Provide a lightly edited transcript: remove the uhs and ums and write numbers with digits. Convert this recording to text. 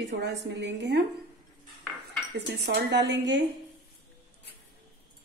थोड़ा इसमें लेंगे हम, इसमें सॉल्ट डालेंगे।